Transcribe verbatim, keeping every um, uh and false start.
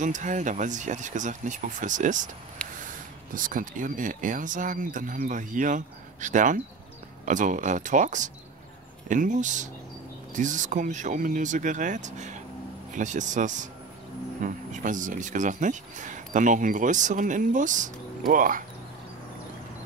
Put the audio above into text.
So ein Teil, da weiß ich ehrlich gesagt nicht, wofür es ist. Das könnt ihr mir eher sagen. Dann haben wir hier Stern, also äh, Torx, Inbus, dieses komische ominöse Gerät. Vielleicht ist das, hm, ich weiß es ehrlich gesagt nicht. Dann noch einen größeren Inbus. Boah.